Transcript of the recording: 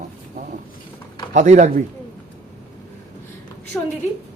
হাতেই রাখবি। শোন দিদি।